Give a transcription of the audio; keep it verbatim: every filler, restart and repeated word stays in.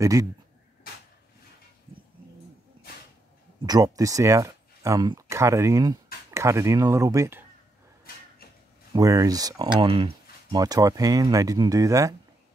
They did drop this out, um, cut it in, cut it in a little bit, whereas on my Taipan they didn't do that.